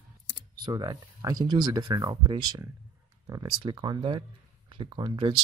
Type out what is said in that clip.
so that I can choose a different operation. Now let's click on that, click on ridge.